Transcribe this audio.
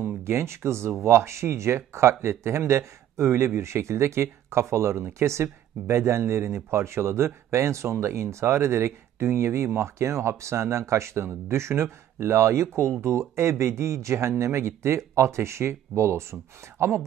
Genç kızı vahşice katletti. Hem de öyle bir şekilde ki kafalarını kesip bedenlerini parçaladı ve en sonunda intihar ederek dünyevi mahkeme ve hapishaneden kaçtığını düşünüp layık olduğu ebedi cehenneme gitti. Ateşi bol olsun. Ama